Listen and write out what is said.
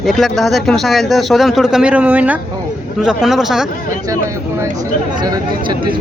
1,10,000 किंमत सांगायला तर सौद्यामध्ये थोडं कमी रमी होईल ना? हो. तुमचा फोन नंबर सांगा. 95793736.